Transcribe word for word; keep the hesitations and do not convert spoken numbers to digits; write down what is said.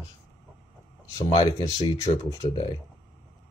Somebody can see triples today.